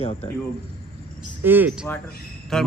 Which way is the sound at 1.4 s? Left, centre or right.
Centre.